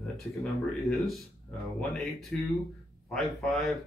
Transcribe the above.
That ticket number is 18255.